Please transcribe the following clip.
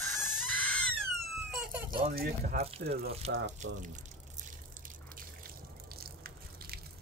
باز 1/7/1379.